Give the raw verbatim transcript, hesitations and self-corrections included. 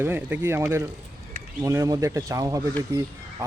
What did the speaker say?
এতে কি আমাদের মনের মধ্যে একটা চাও হবে যে কি।